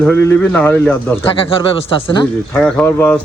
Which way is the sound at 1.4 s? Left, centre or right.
Centre.